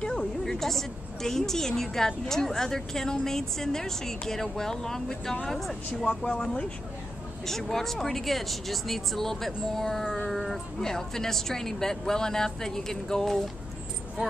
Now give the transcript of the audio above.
Do. You're just a dainty, and you got two other kennel mates in there, so you get a well along with dogs. Good. She walk well on leash? She walks pretty good. She just needs a little bit more, you know, finesse training, but well enough that you can go for